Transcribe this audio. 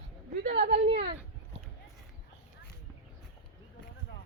দুইটা লাগাল নিয়ে আয়।